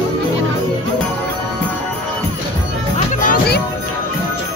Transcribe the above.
Warte, Mausi.